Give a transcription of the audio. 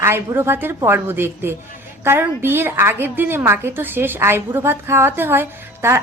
আইবুড়ো ভাতের পর্ব দেখতে। কারণ বিয়ের আগের দিনে মাকে তো শেষ আইবুড়ো ভাত খাওয়াতে হয়, তার।